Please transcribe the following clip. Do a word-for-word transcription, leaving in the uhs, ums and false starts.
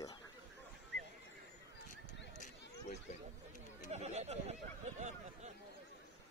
Where's Ben? In the middle.